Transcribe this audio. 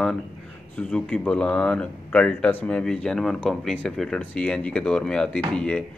Suzuki Bolan, Cultus में भी genuine company से फिटेड CNG के दौर में आती थी ये।